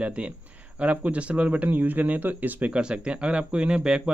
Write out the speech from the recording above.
जाते हैं। अगर आपको जस्टर वाले बटन यूज करने हैं तो इस पर कर सकते हैं। अगर आपको इन्हें बैक।